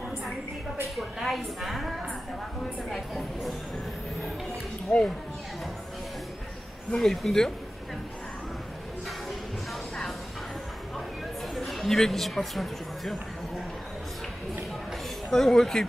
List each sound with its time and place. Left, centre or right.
0.8 s a woman's voice: centre
4.9 s speech: left
7.0 s speech: centre
9.3 s music: centre
11.5 s speech: centre
15.3 s speech: centre